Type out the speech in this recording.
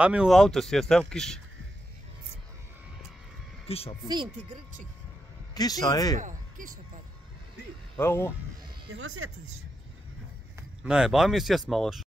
A mi u auto sjest, evo kiša. Kiša puca. Sin ti grči. Kiša, ej. Kiša pada. Evo ovo. Jel osjetiš? Ne, ba mi sjest malo.